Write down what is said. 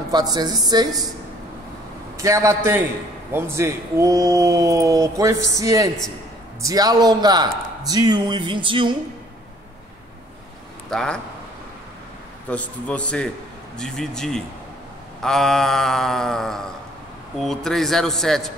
406, que ela tem, vamos dizer, o coeficiente de alongar de 1,21, tá? Então, se você dividir o 307